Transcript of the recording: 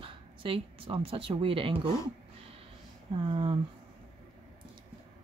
See, it's on such a weird angle.